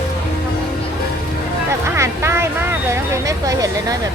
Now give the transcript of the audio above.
แบบอาหารใต้มากเลยน้องพีไม่เคยเห็นเลยเนาะแบบ